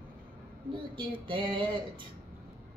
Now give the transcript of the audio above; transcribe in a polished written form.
Look at that.